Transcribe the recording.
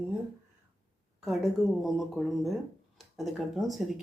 கடுகு ஓம குழம்பு, அதுக்கப்புறம்.